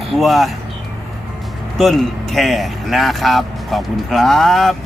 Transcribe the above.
ครัว ต้นแคนะครับ ขอบคุณครับ